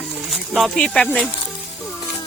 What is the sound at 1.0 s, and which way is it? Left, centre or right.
Speech, centre.